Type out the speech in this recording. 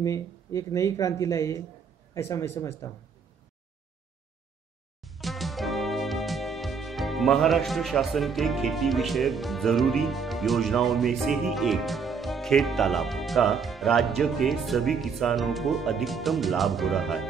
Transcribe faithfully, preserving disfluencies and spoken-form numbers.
में एक नई क्रांति लाई है, ऐसा मैं समझता हूँ। महाराष्ट्र शासन के खेती विषयक जरूरी योजनाओं में से ही एक खेत तालाब का राज्य के सभी किसानों को अधिकतम लाभ हो रहा है।